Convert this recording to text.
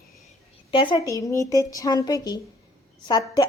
त्यासाठी मी इथे छानपैकी 7 ते